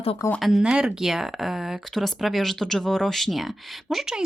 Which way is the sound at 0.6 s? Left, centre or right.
Centre.